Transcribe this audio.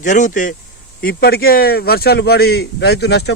జరిగితే ఇప్పటికే వర్షాలు పడి రైతు నష్ట.